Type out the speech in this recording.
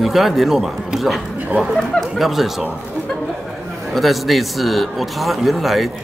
你跟他联络嘛，我不知道，好不好？你跟他不是很熟？那但是那一次，哦，他原来。